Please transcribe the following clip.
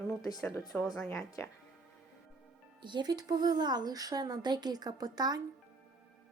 Повернутися до цього заняття. Я відповіла лише на декілька питань.